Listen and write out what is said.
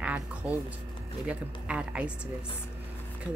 Add cold. Maybe I can add ice to this. Because